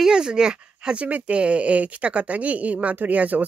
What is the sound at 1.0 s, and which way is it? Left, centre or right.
Speech, right.